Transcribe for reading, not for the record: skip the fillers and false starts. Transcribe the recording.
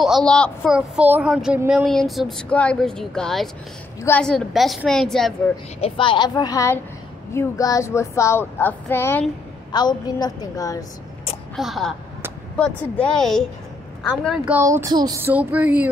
A lot for 400 million subscribers, you guys. You guys are the best fans ever. If I ever had you guys without a fan, I would be nothing, guys. Haha. But today, I'm gonna go to Superhero.